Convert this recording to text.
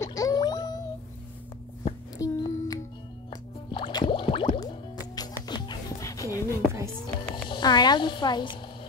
Ding. Okay, you're doing fries. Alright, I'll do fries.